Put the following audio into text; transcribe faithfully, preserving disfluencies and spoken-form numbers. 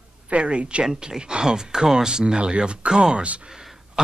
Very gently. Of course, Nellie, of course.